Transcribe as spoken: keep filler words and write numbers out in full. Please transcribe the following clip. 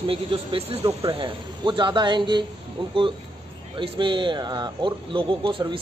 इसमें कि जो स्पेशलिस्ट डॉक्टर हैं वो ज़्यादा आएंगे, उनको इसमें और लोगों को सर्विस।